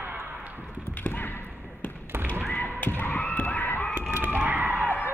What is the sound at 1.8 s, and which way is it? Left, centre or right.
Basketball bounce, left.